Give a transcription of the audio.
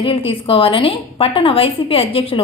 చర్యలు తీసుకోవాలని పట్టణ వైసీపీ అధ్యక్షులు.